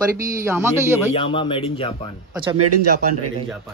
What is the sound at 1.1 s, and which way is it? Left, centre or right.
Speech, centre.